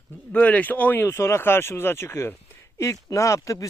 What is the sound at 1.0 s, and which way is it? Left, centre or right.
Speech, left.